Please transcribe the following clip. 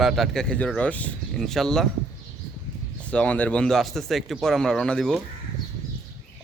টাটকা খেজুরের রস ইনশাল্লাহ। সো আমাদের বন্ধু আসতেছে, একটু পর আমরা রওনা দিব।